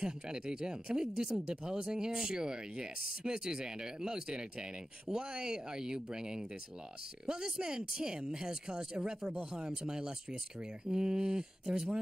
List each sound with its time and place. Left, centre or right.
0.0 s speech: centre